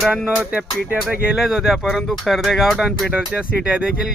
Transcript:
मित्रांनो, त्या पिट्या तर गेल्याच होत्या, परंतु खर्दे गावठाण पीटरच्या सिट्या देखील.